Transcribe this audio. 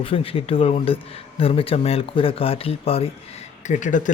Roofing ഷീറ്റുകൾ കൊണ്ട് നിർമ്മിച്ച മേൽക്കൂര കാറ്റിൽ പാറി കെട്ടിടത്തിൽ.